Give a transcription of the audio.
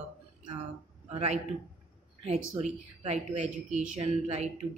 right to education, right to